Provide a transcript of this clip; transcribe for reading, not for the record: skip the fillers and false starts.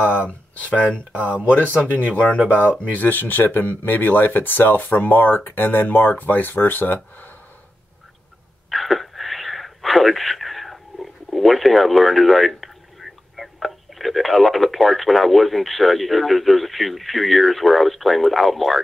Sven, what is something you've learned about musicianship and maybe life itself from Mark, and then Mark vice versa? Well, it's one thing I've learned is a lot of the parts when I wasn't, you know, there's a few years where I was playing without Mark.